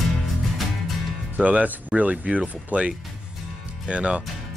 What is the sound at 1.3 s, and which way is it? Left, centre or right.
Speech, right.